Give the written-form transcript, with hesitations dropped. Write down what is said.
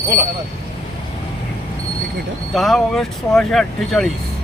10 August 1648.